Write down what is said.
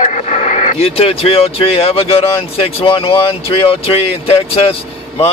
You too, 303. Have a good one. 611 303 in Texas.